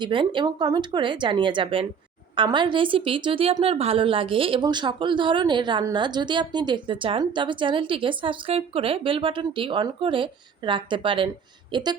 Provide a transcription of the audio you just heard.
দিবেন এবং কমেন্ট করে জানিয়ে যাবেন। আমার রেসিপি যদি আপনার ভালো লাগে এবং সকল ধরনের রান্না যদি আপনি দেখতে চান, তবে চ্যানেলটিকে সাবস্ক্রাইব করে বেল বাটনটি অন করে রাখতে পারেন। এতে।